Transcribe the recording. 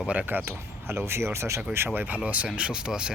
বারাকাতু। Hello viewers, আশা করি সবাই ভালো আছেন, সুস্থ আছেন।